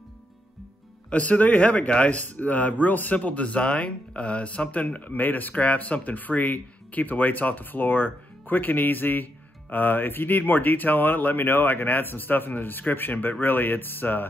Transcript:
So there you have it, guys. Real simple design, something made of scrap, something free, keep the weights off the floor, quick and easy. If you need more detail on it, let me know. I can add some stuff in the description, but really it's